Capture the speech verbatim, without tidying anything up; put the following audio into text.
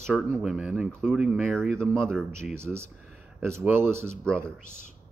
Certain women, including Mary, the mother of Jesus, as well as his brothers.